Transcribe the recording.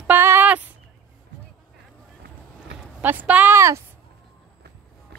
Pas! Paspas!